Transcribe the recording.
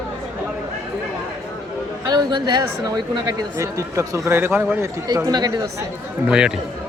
আরে ওইখানে দেখা যাচ্ছে না, ওই কোনা কাটিয়ে যাচ্ছে। এই টিকটক চুল করে এটা কোনে বাড়ি? টিকটক এই কোনা কাটিয়ে যাচ্ছে। নৈহাটি।